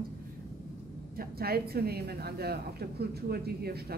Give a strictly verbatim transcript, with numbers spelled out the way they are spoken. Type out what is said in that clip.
Teilzunehmen an der, auf der Kultur, die hier stattfindet.